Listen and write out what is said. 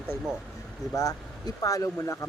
Mo, 'di ba? I-follow mo na kami.